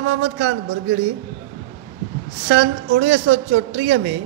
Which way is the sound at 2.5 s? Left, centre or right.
Right.